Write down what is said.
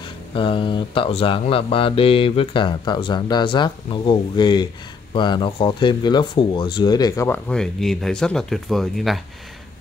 Tạo dáng là 3D với cả tạo dáng đa giác, nó gồ ghề và nó có thêm cái lớp phủ ở dưới để các bạn có thể nhìn thấy rất là tuyệt vời như này.